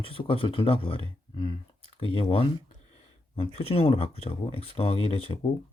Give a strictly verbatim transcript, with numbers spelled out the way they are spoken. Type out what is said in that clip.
최소값을 둘 다 구하래. 음. 그 얘 원 어, 표준형으로 바꾸자고. x 더하기 일의 제곱.